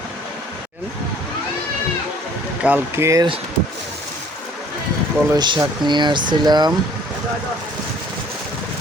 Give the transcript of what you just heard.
কালকের কলই শাক নিয়ে আসছিলাম।